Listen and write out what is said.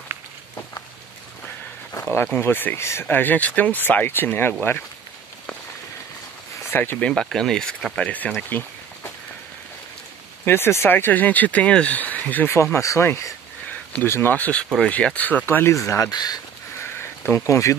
Falar com vocês. A gente tem um site, né, agora. Site bem bacana esse que tá aparecendo aqui. Nesse site a gente tem as informações dos nossos projetos atualizados. Então convido